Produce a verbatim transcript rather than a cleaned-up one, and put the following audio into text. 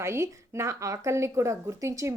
నా ఆకలిని కూడా గుర్తించి.